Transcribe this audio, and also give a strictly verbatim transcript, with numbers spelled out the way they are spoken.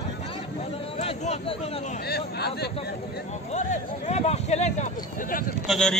Qadar.